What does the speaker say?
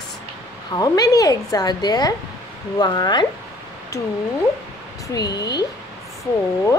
How many eggs are there? 1, 2, 3, 4.